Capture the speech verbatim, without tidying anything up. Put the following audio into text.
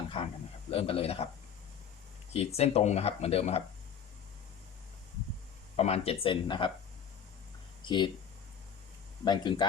ข้างกันนะครับ เริ่มกันเลยนะครับ ขีดเส้นตรงนะครับ เหมือนเดิมนะครับ ประมาณเจ็ดเซนนะครับ ขีด แบ่งกึ่งกลาง